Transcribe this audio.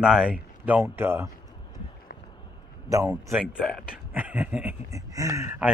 I don't think that. I